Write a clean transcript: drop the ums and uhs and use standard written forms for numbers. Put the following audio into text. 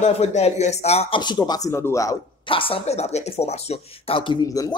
Fednaelle USA ap choute yon pati nan Dora wi. Ta sanble daprè enfòmasyon ki vin jwenn mwen.